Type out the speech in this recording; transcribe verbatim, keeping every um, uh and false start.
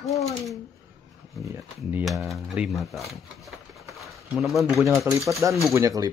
Iya, dia lima tahun. Mudah-mudahan bukunya nggak kelipat dan bukunya kelipat.